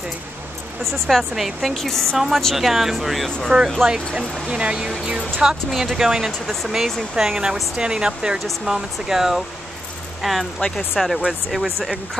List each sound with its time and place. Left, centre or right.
0.9 s a woman's voice: centre
2.1 s a woman's voice: centre
4.5 s speech: centre
9.0 s a woman's voice: centre
11.0 s a woman's voice: centre